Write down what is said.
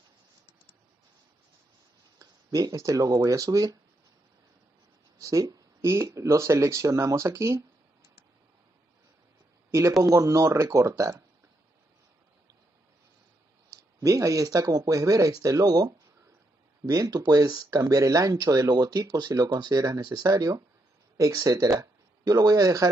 Bien, este logo voy a subir, ¿sí? Y lo seleccionamos aquí y le pongo no recortar. Bien, ahí está, como puedes ver, ahí está el logo. Bien, tú puedes cambiar el ancho del logotipo si lo consideras necesario, etcétera. Yo lo voy a dejar.